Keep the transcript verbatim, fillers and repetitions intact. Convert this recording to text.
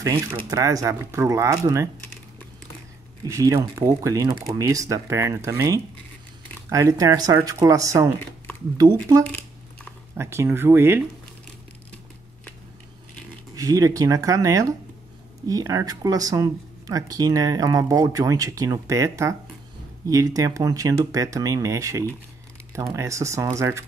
Frente, para trás, abre para o lado, né? Gira um pouco ali no começo da perna também. Aí ele tem essa articulação dupla aqui no joelho. Gira aqui na canela. E a articulação aqui, né? É uma ball joint aqui no pé, tá? E ele tem a pontinha do pé também, mexe aí. Então essas são as articulações.